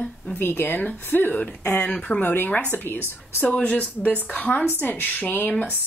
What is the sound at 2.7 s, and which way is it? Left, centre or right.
Speech, left.